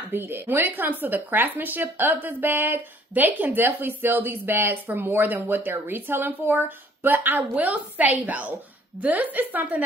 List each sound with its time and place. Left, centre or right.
0.1 s speech: right